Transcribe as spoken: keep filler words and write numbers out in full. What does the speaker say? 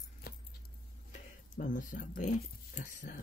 Vamos a ver, casado.